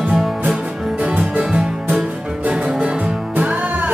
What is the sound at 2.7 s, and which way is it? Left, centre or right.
Music, centre.